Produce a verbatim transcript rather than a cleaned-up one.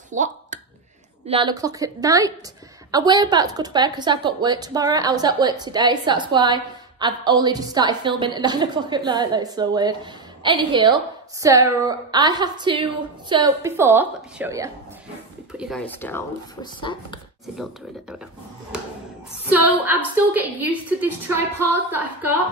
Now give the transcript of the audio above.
O'clock, nine o'clock at night. And we're about to go to bed because I've got work tomorrow. I was at work today, so that's why I've only just started filming at nine o'clock at night. That's so weird. Anywho, so I have to, so before, let me show you. Let me put you guys down for a sec. Is it not doing it? There we go. So I'm still getting used to this tripod that I've got.